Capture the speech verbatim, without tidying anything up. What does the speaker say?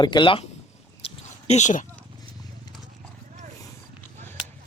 പറിക്കല്ല ഈശ്വര.